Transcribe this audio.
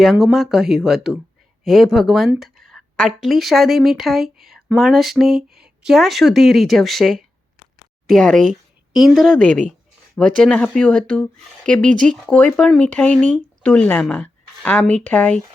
વ્યંગમાં કહ્યું હતું, હે ભગવંત, આટલી સાદી મીઠાઈ માણસને ક્યાં સુધી રીઝવશે? ત્યારે ઇન્દ્રદેવે વચન આપ્યું હતું કે બીજી કોઈ પણ મીઠાઈની તુલનામાં આ મીઠાઈ.